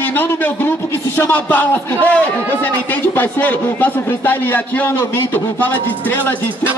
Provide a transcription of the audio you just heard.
E não no meu grupo que se chama Balas. Ei, você não entende, parceiro? Faço freestyle aqui, eu não minto. Fala de estrela, de estrela.